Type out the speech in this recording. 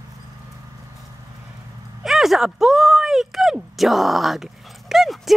There's a boy. Good dog. Good